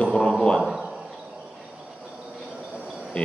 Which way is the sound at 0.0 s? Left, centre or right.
Centre.